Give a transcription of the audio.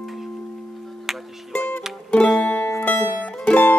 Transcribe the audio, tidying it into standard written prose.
Těžší.